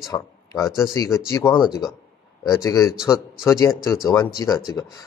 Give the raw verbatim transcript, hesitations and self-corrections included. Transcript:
厂啊，这是一个激光的这个，呃，这个车车间，这个折弯机的这个。